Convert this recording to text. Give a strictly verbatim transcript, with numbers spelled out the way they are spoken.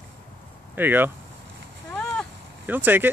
There you go. Ah. He'll take it.